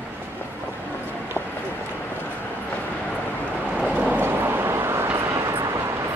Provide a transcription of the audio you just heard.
(no speech)